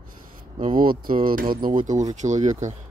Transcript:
Вот, на одного и того же человека.